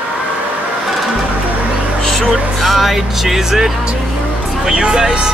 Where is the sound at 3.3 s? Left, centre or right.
Centre.